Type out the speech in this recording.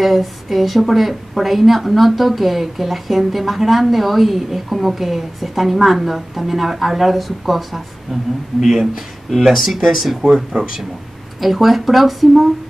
Yo por ahí noto que la gente más grande hoy es como que se está animando también a hablar de sus cosas. Bien, la cita es el jueves próximo. El jueves próximo.